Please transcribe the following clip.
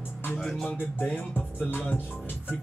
Nilimanga dem after lunch.